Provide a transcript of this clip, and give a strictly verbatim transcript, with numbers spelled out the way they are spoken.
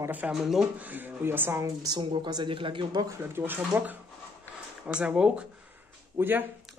Arra felmondom, ugye a Samsungok az egyik legjobbak, leggyorsabbak, az Evo-k, ugye?